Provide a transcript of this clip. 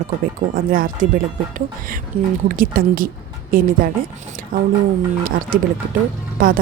ಮಾಡ್ಕೋಬೇಕು. ಅಂದರೆ ಆರತಿ ಬೆಳಗ್ಬಿಟ್ಟು ಹುಡುಗಿ ತಂಗಿ ಏನಿದ್ದಾಳೆ ಅವಳು ಆರತಿ ಬೆಳಗ್ಬಿಟ್ಟು ಪಾದ.